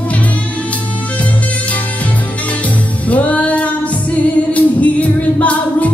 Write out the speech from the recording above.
But I'm sitting here in my room.